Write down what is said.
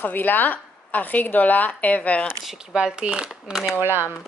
חבילה הכי גדולה ever שקיבלתי מעולם.